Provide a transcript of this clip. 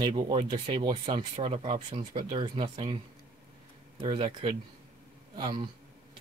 Enable or disable some startup options, but there's nothing there that could